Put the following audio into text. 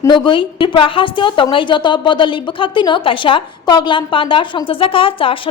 Nugui Tripura hasteo tongnai joto bodolni bwkhaktwino kaisa koklam panda songchajakha. 4.